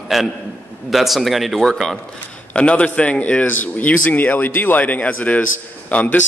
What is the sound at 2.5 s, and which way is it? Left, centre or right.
A man's voice, centre.